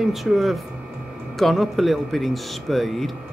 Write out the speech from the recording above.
Seem to have gone up a little bit in speed.